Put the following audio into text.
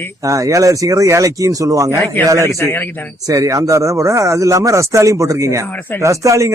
ஏல அரிசிங்கிறது ஏலக்கின்னு சொல்லுவாங்க. ஏல அரிசி. சரி, அந்த போட அது இல்லாம ரஸ்தாலியும் போட்டிருக்கீங்க. ரஸ்தாலி.